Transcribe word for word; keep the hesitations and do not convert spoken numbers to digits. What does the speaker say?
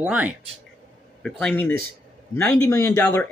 Alliance. They're claiming this ninety million dollars.